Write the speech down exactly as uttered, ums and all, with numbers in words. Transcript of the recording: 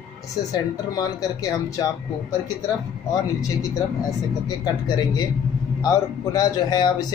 इसे सेंटर मान करके हम चाप को ऊपर की तरफ और नीचे की तरफ ऐसे करके कट करेंगे और पुनः जो है अब इसे।